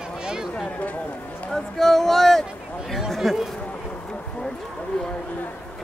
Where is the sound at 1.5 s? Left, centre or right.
Centre.